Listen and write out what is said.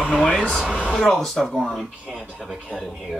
Noise. Look at all this stuff going on. You can't have a cat in here.